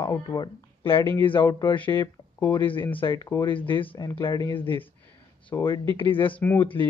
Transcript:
Outward. Cladding is outward shape, core is inside, core is this and cladding is this. So it decreases smoothly.